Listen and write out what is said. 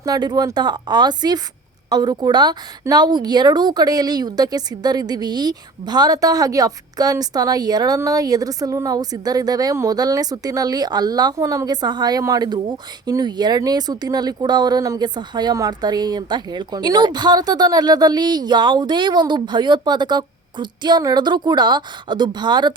ಮಾತನಾಡಿರುವಂತಹ ಆಸಿಫ್ ಅವರು ಕೂಡ, ನಾವು ಎರಡೂ ಕಡೆಯಲ್ಲಿ ಯುದ್ಧಕ್ಕೆ ಸಿದ್ಧರಿದ್ದೀವಿ. ಭಾರತ ಹಾಗೆ ಅಫ್ಘಾನಿಸ್ತಾನ ಎರಡನ್ನ ಎದುರಿಸಲು ನಾವು ಸಿದ್ಧರಿದ್ದೇವೆ. ಮೊದಲನೇ ಸುತ್ತಿನಲ್ಲಿ ಅಲ್ಲಾಹು ನಮಗೆ ಸಹಾಯ ಮಾಡಿದ್ರು, ಇನ್ನು ಎರಡನೇ ಸುತ್ತಿನಲ್ಲಿ ಕೂಡ ಅವರು ನಮಗೆ ಸಹಾಯ ಮಾಡ್ತಾರೆ ಅಂತ ಹೇಳ್ಕೊಂಡು, ಇನ್ನು ಭಾರತದ ನೆಲದಲ್ಲಿ ಯಾವುದೇ ಒಂದು ಭಯೋತ್ಪಾದಕ ಕೃತ್ಯ ನಡೆದರೂ ಕೂಡ ಅದು ಭಾರತ.